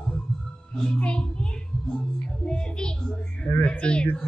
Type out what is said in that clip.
Cengiz Nezih. Evet, Cengiz.